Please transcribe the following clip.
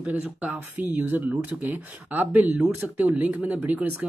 जो काफ़ी यूज़र लूट चुके हैं, आप भी लूट सकते हो। लिंक मैंने वीडियो को।